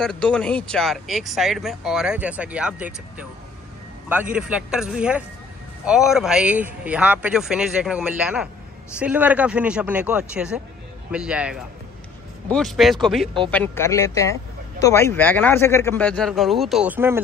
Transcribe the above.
Sir दो नहीं चार, एक साइड में और है जैसा कि आप देख सकते हो। बाकी रिफ्लेक्टर्स भी है। और भाई यहाँ पे जो फिनिश देखने को मिल रहा है ना, सिल्वर का फिनिश अपने को अच्छे से मिल जाएगा। बूट स्पेस को भी ओपन कर लेते हैं। तो भाई वैगनार से अगर कंपेयर करूँ तो उसमें मिल